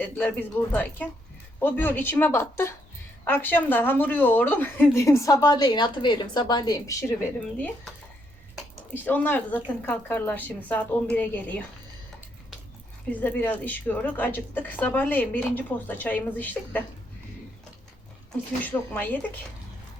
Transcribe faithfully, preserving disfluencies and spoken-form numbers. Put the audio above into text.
Dediler biz buradayken. O bir yol içime battı. Akşam da hamuru yoğurdum. Dedim sabahleyin atıveririm, sabahleyin pişiriveririm diye. İşte onlar da zaten kalkarlar şimdi, saat on bire geliyor. Biz de biraz iş gördük, acıktık. Sabahleyin birinci posta çayımızı içtik de iki üç lokma yedik.